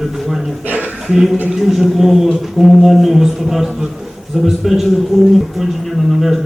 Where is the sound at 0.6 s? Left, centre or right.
Right.